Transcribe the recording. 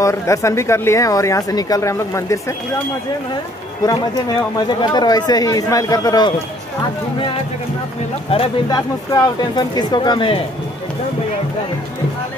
और दर्शन भी कर लिए हैं और यहाँ से निकल रहे हैं हम लोग मंदिर से। पूरा मजे में है, पूरा मजे में हो, मजे करते रहो, ऐसे ही स्माइल करते रहो। आज घूमे आए जगन्नाथ मेला। अरे बिंदास मुस्कुराओ, टेंशन किसको कम है। एकदम भैया एकदम।